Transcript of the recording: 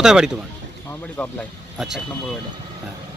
কোথায় বাড়ি তোমার? আমার বাড়ি বাবলায়। আচ্ছা। 1 নম্বর ওয়ার্ডে। হ্যাঁ।